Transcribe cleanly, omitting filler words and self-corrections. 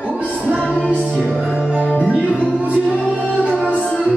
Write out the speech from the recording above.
Пусть на листьях не будет росы.